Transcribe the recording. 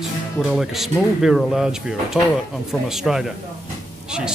Would I like a small beer or a large beer? I told her I'm from Australia. She